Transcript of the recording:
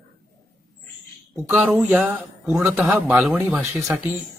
पुकारो या पूर्णतः मालवणी भाषेसाठी.